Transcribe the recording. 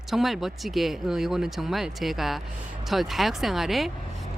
정말 멋지게 이거는 정말 제가 저 다육생활에.